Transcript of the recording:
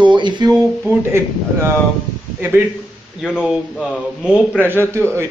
So if you put a bit, more pressure to